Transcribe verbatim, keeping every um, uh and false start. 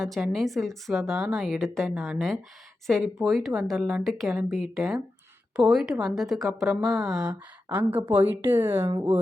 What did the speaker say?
சென்னை சில்க்ஸில் தான் நான் எடுத்தேன் நான். சரி போயிட்டு வந்துடலான்ட்டு கிளம்பிட்டேன். போயிட்டு வந்ததுக்கப்புறமா அங்கே போயிட்டு.